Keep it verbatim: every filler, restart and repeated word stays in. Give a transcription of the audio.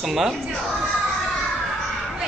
Ma'am?